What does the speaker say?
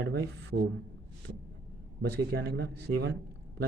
By 4। तो बच के क्या निकला, C1 plus.